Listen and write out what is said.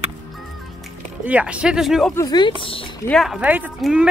Ja, zit dus nu op de fiets. Ja, weet het.